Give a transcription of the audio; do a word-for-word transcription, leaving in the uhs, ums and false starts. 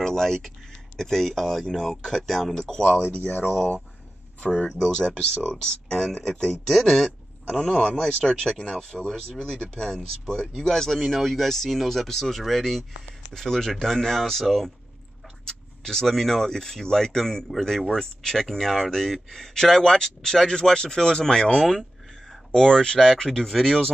Like if they, uh, you know, cut down on the quality at all for those episodes. And if they didn't, I don't know, I might start checking out fillers. It really depends. But you guys let me know. You guys seen those episodes already? The fillers are done now, so just let me know if you like them. Are they worth checking out? Are they? Should I watch? Should I just watch the fillers on my own? Or should I actually do videos